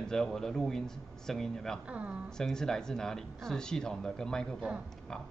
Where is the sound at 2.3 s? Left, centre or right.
Centre.